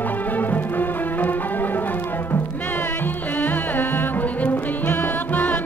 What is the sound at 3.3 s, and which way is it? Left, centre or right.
Music, left.